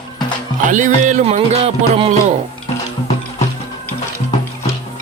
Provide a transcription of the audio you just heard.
Alivelu మంగాపురంలో.